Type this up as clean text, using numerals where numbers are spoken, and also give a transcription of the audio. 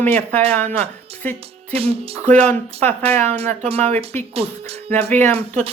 Mumia faraona, przy czym klątwa faraona to mały pikus. Nawieram to.